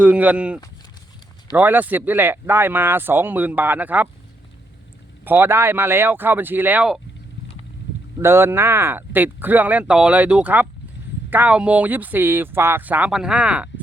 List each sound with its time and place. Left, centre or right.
0.0 s speech: centre
5.2 s speech: centre
8.2 s speech: centre